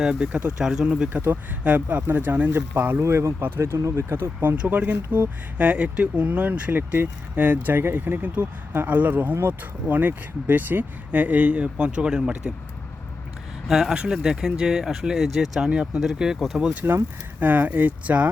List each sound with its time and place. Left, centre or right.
0.0 s speech: centre
0.6 s speech: centre
1.1 s speech: right
3.0 s speech: right
3.4 s speech: right
5.5 s speech: right
13.7 s speech: centre
15.7 s speech: centre
17.4 s speech: right